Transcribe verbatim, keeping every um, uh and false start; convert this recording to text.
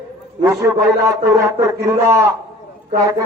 येशूबाईला चौऱ्याहत्तर किलोला. कारखाना.